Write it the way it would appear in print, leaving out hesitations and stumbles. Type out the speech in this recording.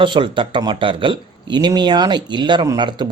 சொல் தட்ட மாட்டார்கள். இனிமையான இல்லறம் நடத்துப.